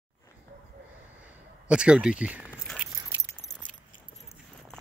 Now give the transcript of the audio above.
Let's go, Deaky.